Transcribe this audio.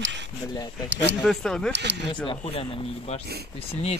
Блядь, а чё она? Ты не той стороны, что ли, В смысле, а хули она не ебашится? Ты сильнее.